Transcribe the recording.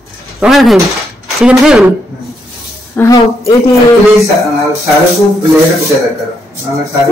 ପଖାଳ ଖାଇବୁ, ଚିକେନ ଖାଇବୁନି? ହଉ, ଏଇଠି। ସାରୁକୁ ପ୍ଲେଟ୍ ପକେଇବା ଦରକାର, ନହେଲେ ସାରୁ।